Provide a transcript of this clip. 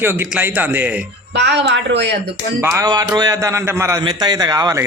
గిట్ల అవుతుంది. బాగా వాటర్ పోయొద్దు. బాగా వాటర్ పోయొద్దానంటే మరి అది మెత్త అయితే కావాలి.